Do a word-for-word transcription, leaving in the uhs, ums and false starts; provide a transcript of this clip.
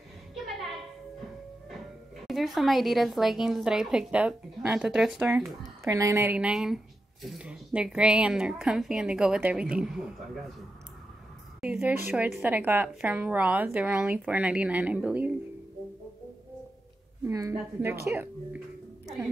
Get my bag. These are some Adidas leggings that I picked up at the thrift store for nine ninety-nine. They're gray and they're comfy and they go with everything. These are shorts that I got from Ross. They were only four ninety-nine, I believe. Um, they're cute.